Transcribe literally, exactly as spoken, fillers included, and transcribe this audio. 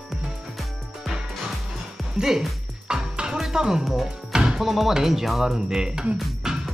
で、これ多分もうこのままでエンジン上がるんで、うん。